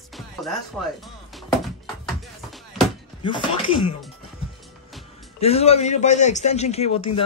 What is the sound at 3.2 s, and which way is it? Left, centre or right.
Speech, centre.